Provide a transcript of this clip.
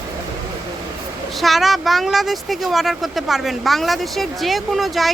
সারা বাংলাদেশ থেকে অর্ডার করতে পারবেন, বাংলাদেশের যে কোনো জায়গা।